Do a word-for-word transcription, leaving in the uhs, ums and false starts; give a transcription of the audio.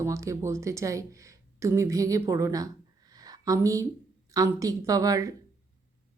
তোমাকে বলতে চাই, তুমি ভেঙে পড়ো না। আমি আন্তিক বাবার।